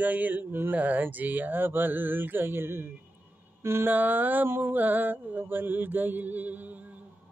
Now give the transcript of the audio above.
गइल ना जियावल गइल ना मुआवल गइल।